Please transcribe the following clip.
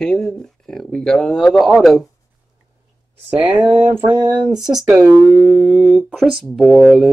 Cannon, and we got another auto. San Francisco, Chris Borland.